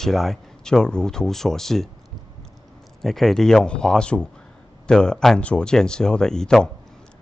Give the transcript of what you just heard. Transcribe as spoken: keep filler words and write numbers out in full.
起来就如图所示。你可以利用滑鼠的按左键之后的移动。